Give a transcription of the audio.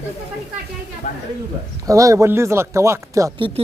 नाही, वल्लीच लागत्या, वागत्या ती.